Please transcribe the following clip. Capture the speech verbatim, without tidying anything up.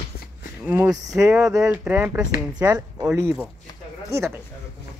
Museo del Tren Presidencial Olivo. Quítate.